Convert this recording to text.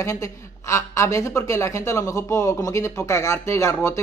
Gente, a veces porque la gente a lo mejor por, como quien por cagarte el garrote.